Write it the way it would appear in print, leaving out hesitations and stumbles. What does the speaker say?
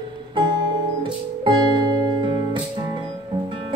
(no speech)